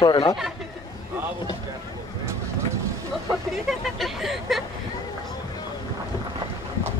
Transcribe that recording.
Sorry, not.